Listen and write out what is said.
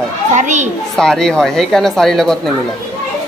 4। 4 হয়, সেইকাৰণে 4 লগত নিমিলে।